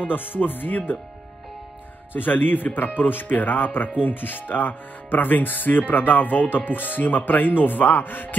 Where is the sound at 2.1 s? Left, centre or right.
Left.